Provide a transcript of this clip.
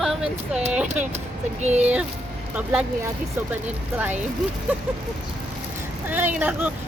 Ma'am and sir, sa gift. Pa-vlog ni Ate Soban and Tribe. Ay, nako.